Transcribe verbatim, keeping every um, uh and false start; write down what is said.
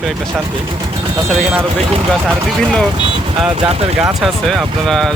একটা শান্তি। তাছাড়া এখানে আরো বেগুন গাছ আর বিভিন্ন জাতের গাছ আছে, আপনারা।